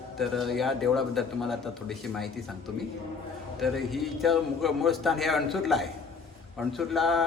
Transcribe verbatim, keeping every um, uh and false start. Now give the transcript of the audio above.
तर या देवळाबद्दल तुम्हाला आता थोडीशी माहिती सांगतो मी. तर हिचं मूळ मूळ स्थान हे अणसूरला आहे. अणसूरला.